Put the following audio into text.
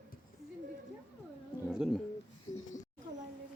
Gördün mü?